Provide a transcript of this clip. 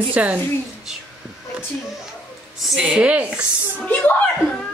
Turn. 3, 2, 6. He won!